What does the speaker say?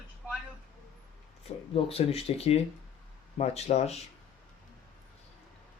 93'teki maçlar.